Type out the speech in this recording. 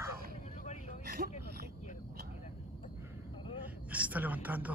Ya se está levantando.